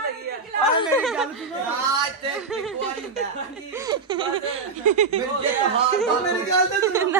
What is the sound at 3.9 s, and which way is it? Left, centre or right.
Speech, centre.